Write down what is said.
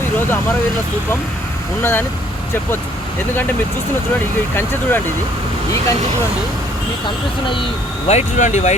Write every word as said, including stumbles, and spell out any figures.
ఈరోజు అమరవీరుల స్తూపం ఉన్నదని చెప్పొచ్చు. ఎందుకంటే మీరు చూస్తున్న చూడండి, ఈ కంచె చూడండి, ఇది ఈ కంచె చూడండి, మీకు కనిపిస్తున్న ఈ వైట్ చూడండి, వైట్.